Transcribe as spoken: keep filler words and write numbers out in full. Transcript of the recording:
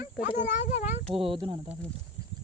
ఓ వద్దు నాన్న, తాత.